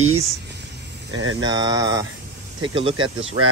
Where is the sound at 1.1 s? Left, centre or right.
Right.